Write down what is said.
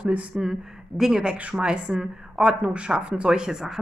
Ausmisten, Dinge wegschmeißen, Ordnung schaffen, solche Sachen.